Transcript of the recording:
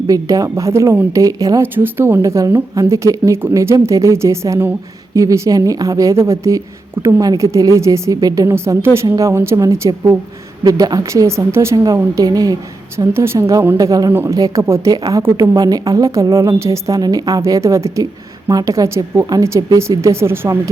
బిడ్డ బాధలో ఉంటే ఎలా చూస్తూ ఉండగలను? అందుకే నీకు నిజం తెలియజేశాను. ఈ విషయాన్ని ఆ వేదవతి కుటుంబానికి తెలియజేసి బిడ్డను సంతోషంగా ఉంచమని చెప్పు. బిడ్డ అక్షయ సంతోషంగా ఉంటేనే సంతోషంగా ఉండగలను, లేకపోతే ఆ కుటుంబాన్ని అల్లకల్లోలం చేస్తానని ఆ వేదవతికి మాటగా చెప్పు అని చెప్పి సిద్ధేశ్వర స్వామికి.